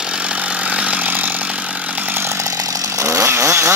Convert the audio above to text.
(no speech)